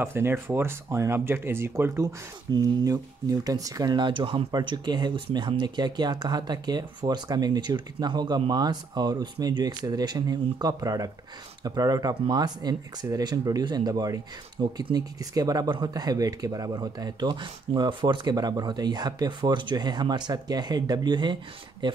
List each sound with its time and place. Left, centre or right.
0.0 s speech: right
2.6 s speech: right
3.9 s speech: right
4.6 s speech: right
21.8 s speech: right